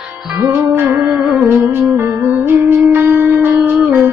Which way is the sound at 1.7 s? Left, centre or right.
Right.